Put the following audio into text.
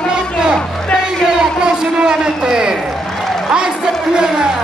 Venga el aplauso nuevamente. A este.